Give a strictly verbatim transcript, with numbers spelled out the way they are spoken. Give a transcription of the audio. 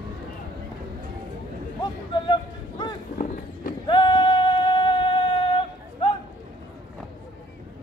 Move to the left, increase. Left, turn.